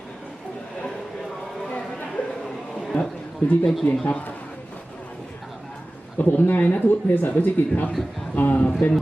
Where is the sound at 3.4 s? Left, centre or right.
Left.